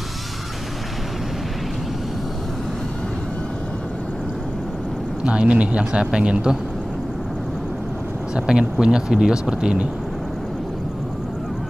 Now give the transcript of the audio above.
Nah ini nih yang saya pengen tuh. Saya pengen punya video seperti ini.